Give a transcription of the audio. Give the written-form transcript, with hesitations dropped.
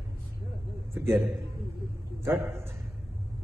Forget it. Right?